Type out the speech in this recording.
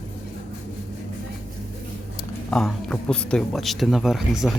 А, пропустив, бачите, наверх не заглянув.